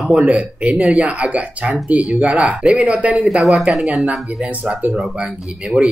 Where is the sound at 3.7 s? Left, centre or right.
Centre.